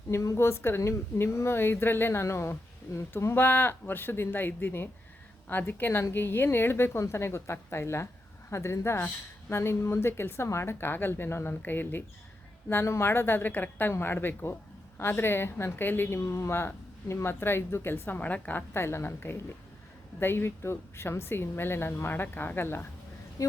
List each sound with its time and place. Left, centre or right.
0.1 s a woman's voice: left
23.4 s speech: left